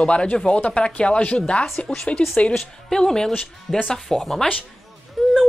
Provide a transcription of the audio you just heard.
Nobara de volta para que ela ajudasse os feiticeiros, pelo menos dessa forma. Mas não